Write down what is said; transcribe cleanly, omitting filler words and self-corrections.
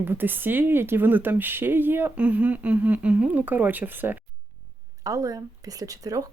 Бути сірі, які вони там ще є. Угу. Ну, коротше, все. Але після чотирьох